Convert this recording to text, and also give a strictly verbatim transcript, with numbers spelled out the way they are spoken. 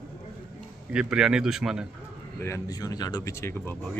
ये बिरयानी दुश्मन है। बिरयानी दुश्मन छੱਡੋ, पीछे एक बाबा भी।